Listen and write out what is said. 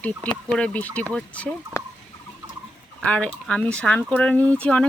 টিপ টিপ করে বৃষ্টি পড়ছে। আর আমি স্নান করে নিয়েছি অনেক।